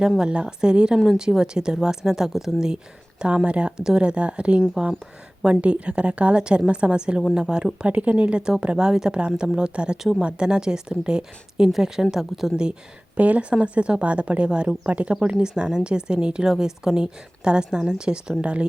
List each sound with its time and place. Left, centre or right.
0.2 s a woman's voice: centre
3.2 s a woman's voice: right; by 12.5 s centre
13.1 s a woman's voice: right